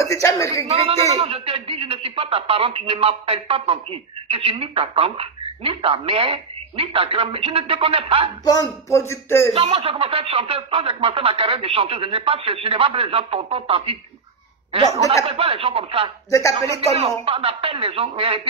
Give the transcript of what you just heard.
Tu vas me regretter. Non, non, non, non, je te dis, je ne suis pas ta parente, tu ne m'appelles pas tante. Je suis ni ta tante, ni ta mère, ni ta grand-mère. Je ne te connais pas. Bonne producteuse. Non, moi, j'ai commencé à être chanteuse. Quand j'ai commencé ma carrière de chanteuse, je n'ai pas appelé les gens tonton, tante. Bon, on n'appelle pas les gens comme ça. De t'appeler comment? On appelle les gens. Et puis,